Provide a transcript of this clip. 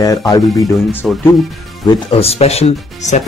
I will be doing so too with a special separate.